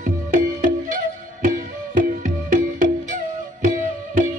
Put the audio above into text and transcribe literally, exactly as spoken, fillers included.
(no speech)